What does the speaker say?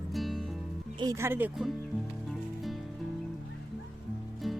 এই ধারে দেখুন।